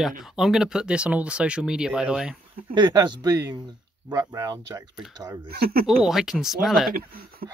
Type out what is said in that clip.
Yeah, I'm going to put this on all the social media, by the way. It has been wrapped round Jack's big toe. This. Oh, I can smell it.